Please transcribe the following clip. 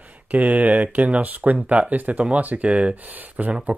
qué nos cuenta este tomo, así que, pues bueno, poco.